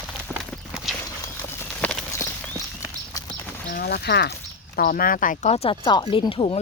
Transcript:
เอาละค่ะ ต่อมาต่ายก็จะเจาะดินถุง